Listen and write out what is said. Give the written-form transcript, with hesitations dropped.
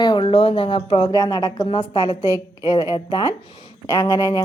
ഉള്ളൂ ഞങ്ങൾ പ്രോഗ്രാം നടക്കുന്ന സ്ഥലത്തേക്ക് എത്താൻ. അങ്ങനെ.